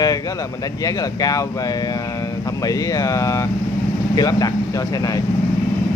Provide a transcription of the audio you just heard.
Rất là mình đánh giá rất là cao về thẩm mỹ khi lắp đặt cho xe này.